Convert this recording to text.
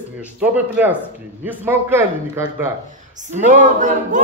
Чтобы пляски не смолкали никогда. С Новым